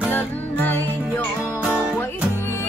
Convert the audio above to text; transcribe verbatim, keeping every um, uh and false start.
Lần này nhỏ quay.